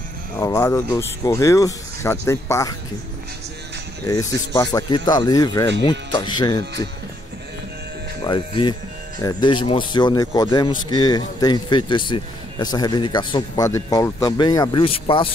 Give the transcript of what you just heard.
Ao lado dos Correios já tem parque. Esse espaço aqui tá livre, é muita gente. Vai vir desde Monsenhor Nicodemos, que tem feito essa reivindicação com o Padre Paulo também, abriu espaço.